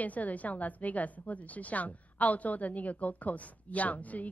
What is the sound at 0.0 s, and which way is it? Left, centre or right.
A woman's voice, left.